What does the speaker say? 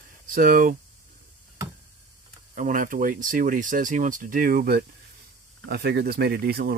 So I'm gonna have to wait and see what he says he wants to do, but I figured this made a decent little